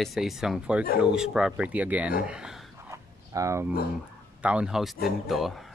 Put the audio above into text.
Sa isang foreclosed property again. Townhouse din to.